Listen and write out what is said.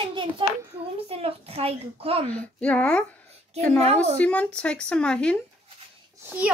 In den Sonnenblumen sind noch drei gekommen. Ja, genau. Simon, zeig sie mal hin. Hier.